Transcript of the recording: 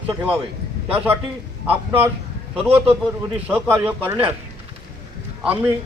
ठेवावे. त्यासाठी आपणास सर्वतोपरी सहकार्य करण्यास आम्ही.